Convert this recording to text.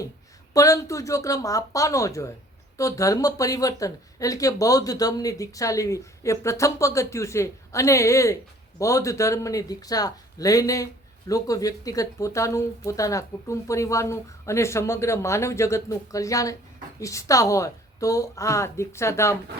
પરંતુ જો ક્રમ આપવાનો જ હોય તો ધર્મ પરિવર્તન એટલે કે બૌદ્ધ ધર્મની દીક્ષા લેવી એ પ્રથમ પગથિયું છે. અને એ બૌદ્ધ ધર્મની દીક્ષા લઈને લોકો વ્યક્તિગત પોતાનું, પોતાના કુટુંબ પરિવારનું અને સમગ્ર માનવ જગતનું કલ્યાણ ઈચ્છતા હોય તો આ દીક્ષાધામ.